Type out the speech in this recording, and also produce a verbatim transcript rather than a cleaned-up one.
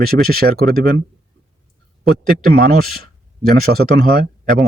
বেশি বেশি শেয়ার করে দিবেন, প্রত্যেকটি মানুষ যেন সচেতন হয় এবং।